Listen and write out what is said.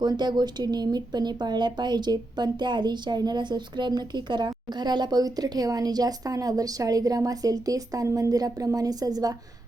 कोणत्या गोष्टी नियमितपणे पाळल्या पाहिजेत. पण त्याआधी चॅनलला सबस्क्राईब नक्की करा. घराला पवित्र ठेवा आणि ज्या स्थानावर शाळीग्राम असेल ते स्थान मंदिराप्रमाणे सजवा.